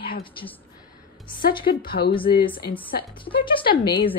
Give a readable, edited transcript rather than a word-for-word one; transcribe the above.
Have just such good poses and they're just amazing.